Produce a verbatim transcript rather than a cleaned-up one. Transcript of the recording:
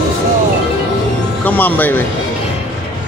Come on, baby.